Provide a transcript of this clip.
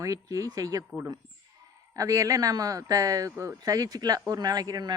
முயற்சியை செய்யக்கூடும். அதையெல்லாம் நாம் சகிச்சுக்கலாம். ஒரு நாளைக்கு 2 நாளைக்கு.